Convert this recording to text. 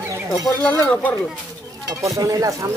Opor la, opor. Opor to naila samne.